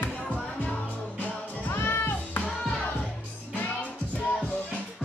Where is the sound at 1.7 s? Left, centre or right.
Left.